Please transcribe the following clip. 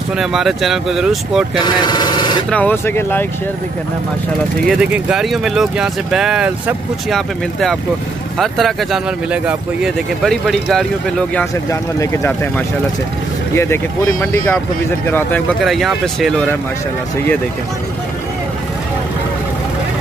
ने हमारे चैनल को ज़रूर सपोर्ट करना है, जितना हो सके लाइक शेयर भी करना है माशाल्लाह से। ये देखें गाड़ियों में लोग यहाँ से बैल सब कुछ यहाँ पे मिलता है आपको, हर तरह का जानवर मिलेगा आपको। ये देखें बड़ी बड़ी गाड़ियों पे लोग यहाँ से जानवर लेके जाते हैं माशाल्लाह से। ये देखें पूरी मंडी का आपको विजिट करवाता है। बकरा यहाँ पे सेल हो रहा है माशाल्लाह से। ये देखें।